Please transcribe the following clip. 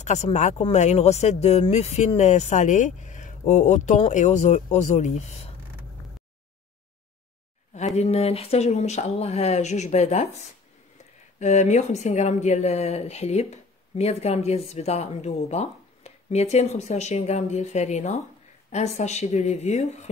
نقاسم معكم une recette de muffins salés au thon et aux olives. غادي نحتاج لهم ان شاء الله جوج بيضات، 150 غرام ديال الحليب، 100 غرام ديال الزبدة مذوبه، 225 غرام ديال الفرينة، un sachet de levure.